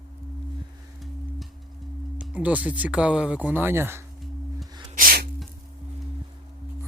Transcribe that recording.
Досить цікаве виконання.